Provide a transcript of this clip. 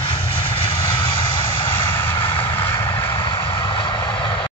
(no speech)